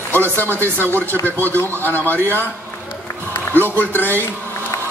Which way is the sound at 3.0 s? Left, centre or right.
Left.